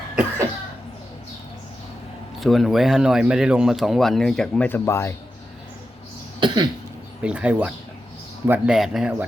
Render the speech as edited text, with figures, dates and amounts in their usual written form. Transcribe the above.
ส่วนหวยฮานอยไม่ได้ลงมา2 วันเนื่องจากไม่สบาย เป็นไข้หวัด หวัดแดดนะฮะหวัด